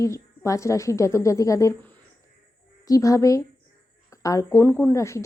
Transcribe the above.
পাঁচ রাশির জাতক জাতিকাদের কীভাবে আর কোন কোন রাশির।